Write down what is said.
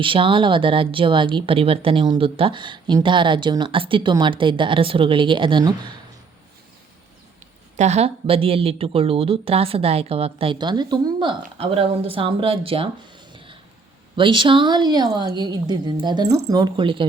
ವಿಶಾಲವಾದ ರಾಜ್ಯವಾಗಿ ಪರಿವರ್ತನೆ ಹೊಂದುತ್ತಾ, ಇಂತಹ ರಾಜ್ಯವನ್ನು ಅಸ್ತಿತ್ವ ಮಾಡ್ತಾ ಇದ್ದ ಅರಸರುಗಳಿಗೆ ಅದನ್ನು ತಹಬದಿಯಲ್ಲಿಟ್ಟುಕೊಳ್ಳುವುದು ತ್ರಾಸದಾಯಕವಾಗ್ತಾ ಇತ್ತು. ಅಂದರೆ ತುಂಬ ಅವರ ಒಂದು ಸಾಮ್ರಾಜ್ಯ ವೈಶಾಲ್ಯವಾಗಿ ಇದ್ದಿದ್ದರಿಂದ ಅದನ್ನು ನೋಡ್ಕೊಳ್ಳಿಕ್ಕೆ.